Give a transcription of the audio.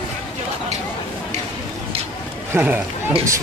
Looks